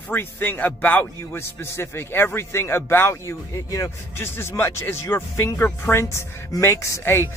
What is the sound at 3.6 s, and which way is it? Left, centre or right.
Speech, left.